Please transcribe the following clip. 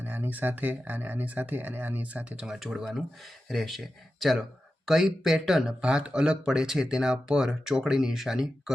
અને આની સાથે, અને આની સાથે અને આની સાથે તમારે જોડવાનું રહેશે. ચાલો, કઈ પેટર્ન ભાત અલગ પડે છે તેના પર ચોકડીની નિશાની.